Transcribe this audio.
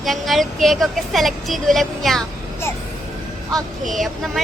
ഞങ്ങൾ കേക്കൊക്കെ സെലക്ട് ചെയ്തു അല്ലേ കുഞ്ഞാ? ഓക്കെ, അപ്പൊ നമ്മൾ.